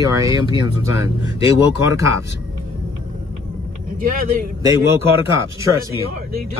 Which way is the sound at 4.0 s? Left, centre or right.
Right.